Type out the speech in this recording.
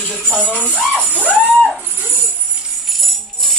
The tunnel.